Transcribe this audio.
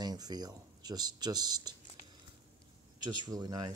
Feel. Just really nice.